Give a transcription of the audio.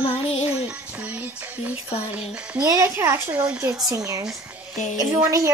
Money, be funny. Me and Jake are actually really good singers. If you want to hear.